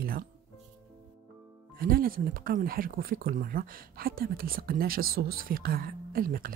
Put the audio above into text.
هنا لازم نبقاو نحركو في كل مرة حتى ما تلصقناش الصوص في قاع المقلاة.